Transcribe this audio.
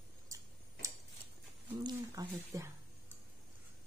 Qab tiag tiag.